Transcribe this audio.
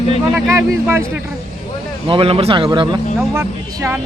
मला काय 20-22 litre. Mobile number सांगा बरं आपला. 90 96.